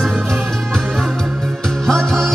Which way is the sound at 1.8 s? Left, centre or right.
Centre.